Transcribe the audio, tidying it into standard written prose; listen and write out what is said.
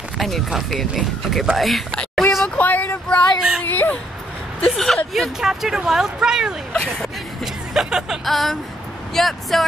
I need coffee in me. Okay, bye. We have acquired a Brierly. This is what you've captured a wild Brierly. Yep, so